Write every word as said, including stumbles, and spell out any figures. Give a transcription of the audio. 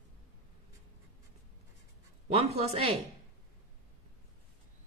one plus A.